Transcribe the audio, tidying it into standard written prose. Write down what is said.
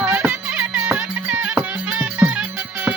(no speech)